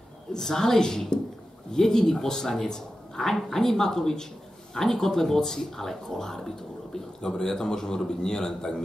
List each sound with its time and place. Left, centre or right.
0.4 s speech: centre